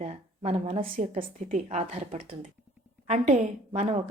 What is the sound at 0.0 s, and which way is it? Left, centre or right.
A woman's voice, right.